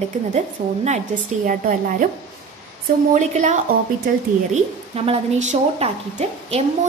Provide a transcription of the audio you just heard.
എടുക്കുന്നത്. സോ ഒന്ന് അഡ്ജസ്റ്റ് ചെയ്യാട്ടോ എല്ലാവരും. So molecular orbital theory നമ്മളതിനെ ഷോർട്ടാക്കിയിട്ട് MO.